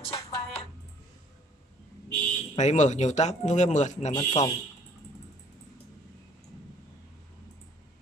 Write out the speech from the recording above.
Máy mở nhiều tab, nút web mượt, làm văn phòng.